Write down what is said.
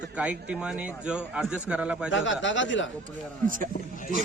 काही टीमाने जो ॲडजस्ट करायला पाहिजे होता. दगा दिला.